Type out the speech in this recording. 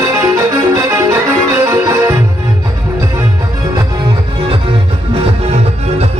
(no speech)